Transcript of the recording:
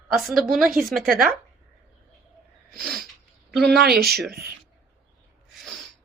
Aslında buna hizmet eden durumlar yaşıyoruz.